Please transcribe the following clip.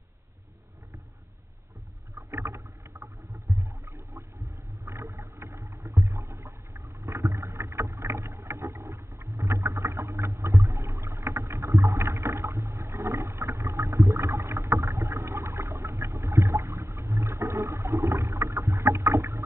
(no speech)